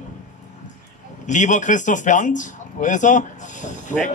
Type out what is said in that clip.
Lieber Christoph Berndt, wo ist er?